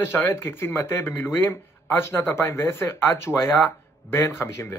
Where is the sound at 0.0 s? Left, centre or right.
Left.